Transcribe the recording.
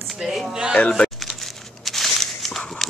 El.